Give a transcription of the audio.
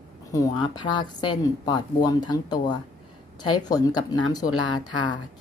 หัวพรากเส้นปอดบวมทั้งตัว ใช้ฝนกับน้ำสุราทา